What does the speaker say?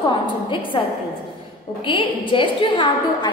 Concentric circles. Okay, just you have to